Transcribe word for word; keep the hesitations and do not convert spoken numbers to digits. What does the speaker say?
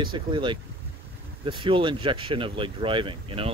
Basically like the fuel injection of like driving, you know?